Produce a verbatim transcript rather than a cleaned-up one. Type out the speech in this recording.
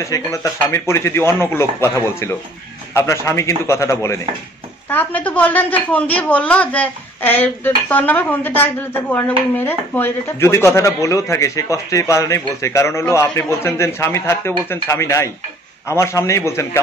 সে কোনো তার স্বামীর পরিচয় দিয়ে অন্য লোক কথা বলছিল, আপনার স্বামী কিন্তু কথাটা বলেনি। তা আপনি তো বললেন যে ফোন দিয়ে বললো যে তোর নামে ফোন দিয়ে ডাক দিলে যে ওই মেরে ময়ূরটা। যদি কথাটা বলেও থাকে সে কষ্টের কারণেই বলছে, কারণ হলো আপনি বলছেন যে স্বামী থাকতেও বলছেন স্বামী নাই, আমার সামনেই বলছেন।